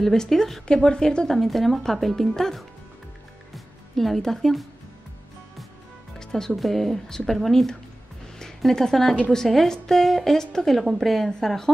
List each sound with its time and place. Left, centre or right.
0.0 s a woman's voice: centre
0.8 s a woman's voice: centre
1.3 s a woman's voice: centre
6.1 s music: centre
6.5 s a woman's voice: centre